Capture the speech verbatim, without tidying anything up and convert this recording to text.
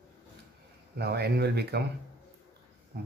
Now n will become.